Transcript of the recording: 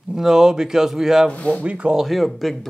No, because we have what we call here Big